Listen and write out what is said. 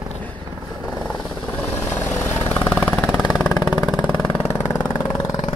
(no speech)